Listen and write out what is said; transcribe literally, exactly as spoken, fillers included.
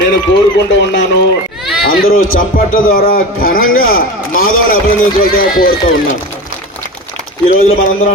నేను కోరుకుంటూ ఉన్నాను. అందరూ చప్పట్ల ద్వారా ఘనంగా మాధవని అభినందించవలసిందిగా కోరుతూ ఉన్నాను. ఈ రోజున మనందరం.